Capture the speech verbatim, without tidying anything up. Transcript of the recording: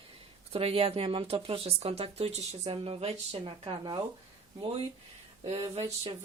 Której ja nie mam, to proszę, skontaktujcie się ze mną, wejdźcie na kanał mój, y, wejdźcie w